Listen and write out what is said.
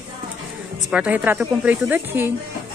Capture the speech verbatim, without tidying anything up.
Os porta-retrato eu comprei tudo aqui.